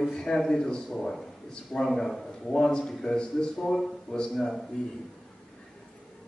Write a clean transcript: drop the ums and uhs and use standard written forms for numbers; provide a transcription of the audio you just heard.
It had little soil. It sprung up at once because the soil was not deep.